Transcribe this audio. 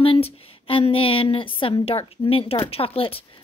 And then some dark mint dark chocolate.